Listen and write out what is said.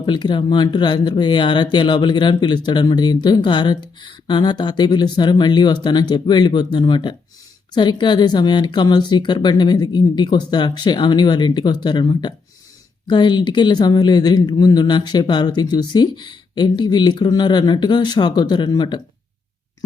లోపలికి రమ్మా అంటూ రాజేంద్ర ఆరాధ్య లోపలికి రా అని పిలుస్తాడు అనమాట. దీంతో ఇంకా ఆరాధ్య నానా తాతయ్య పిలుస్తున్నారు మళ్ళీ వస్తానని చెప్పి వెళ్ళిపోతుంది అనమాట. సరిగ్గా అదే సమయానికి కమల్ శ్రీకర్ బండి మీద ఇంటికి వస్తారు. అక్షయ్ అవని వాళ్ళ ఇంటికి వస్తారనమాట. గాయలు ఇంటికి వెళ్ళే సమయంలో ఎదురింటి ముందున్న అక్షయ్ పార్వతిని చూసి ఏంటి వీళ్ళు ఇక్కడ ఉన్నారు అన్నట్టుగా షాక్ అవుతారనమాట.